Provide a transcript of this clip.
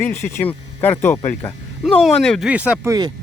Більше, ніж картопелька. Ну, вони в дві сапи.